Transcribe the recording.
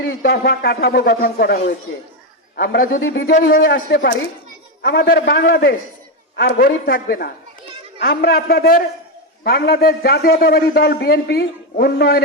দফা কাঠামো গঠন করা হয়েছে। আমরা যদি বিজয়ী হয়ে আসতে পারি, আমাদের বাংলাদেশ আর গরিব থাকবে না। আমরা আপনাদের বাংলাদেশ জাতীয়তাবাদী দল বিএনপি উন্নয়ন।